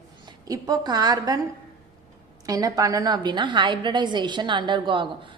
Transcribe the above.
இப்போ கார்பன் என்ன பண்ணணும் அப்படின்னா ஹைபிரிடைசேஷன் அண்டர்கோ ஆகும்.